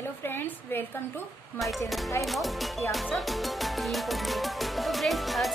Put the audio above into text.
Hello friends, welcome to my channel. I hope कि आप सब ठीक होंगे। तो फ्रेंड्स, आज